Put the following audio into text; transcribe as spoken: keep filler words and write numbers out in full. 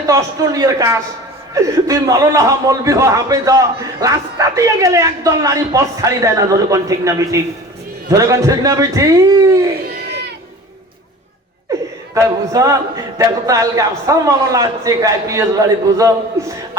তো অস্ট্রেলিয়ার কাজ। তুই মৌলানা হ, মলবি হ, হাফেজ হ, রাস্তা দিয়ে গেলে একদল নারী পথ ছাড়ি দেয় না। ধরে কোন ঠিক না বেঠিক? ধরে কোন ঠিক না বেঠিক? তাই বুঝন, দেখো তো আলগে আফসার মামলা হচ্ছে কাই পিএস বাড়ি বুঝন।